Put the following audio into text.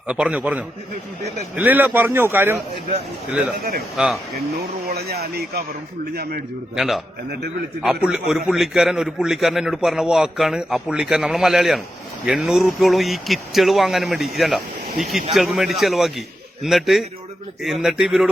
പറഞ്ഞു പറഞ്ഞു. ഇല്ല ഇല്ല, പറഞ്ഞോ കാര്യം. ഇല്ല ഇല്ല. 800 രൂപ ഞാൻ ഈ കവറും ഫുള്ള് ഞാൻ മേടിച്ചു കൊടുത്തു. വേണ്ട. എന്നിട്ട് വിളിച്ചിട്ട് ആ പുള്ളി, ഒരു പുള്ളിക്കാരൻ എന്നോട് പറഞ്ഞ വാക്കാണ്. ആ പുള്ളിക്കാരൻ നമ്മളെ മലയാളിയാണ്. 800 റുപ്യോളം ഈ കിറ്റുകൾ വാങ്ങാൻ വേണ്ടി, ഇതണ്ട, ഈ കിറ്റുകൾക്ക് വേണ്ടി ചെലവാക്കി. എന്നിട്ട് ഇവരോട്.